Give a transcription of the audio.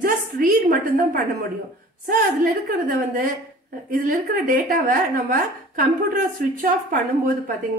Just read மட்டும்தான் பண்ண முடியும். ஸோ அதில் இருக்கிறத வந்து இதில் இருக்கிற டேட்டாவை நம்ம கம்ப்யூட்டரை ஸ்விட்ச் ஆஃப் பண்ணும்போது பார்த்தீங்கன்னா.